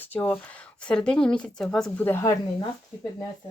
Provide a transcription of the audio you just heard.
Що в середині місяця у вас буде гарний настрій піднесений.